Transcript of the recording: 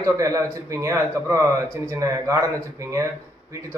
தோட்டம் எல்லாம் வச்சுருப்பீங்க. அதுக்கப்புறம் சின்ன சின்ன கார்டன் வச்சுருப்பீங்க, வீட்டு.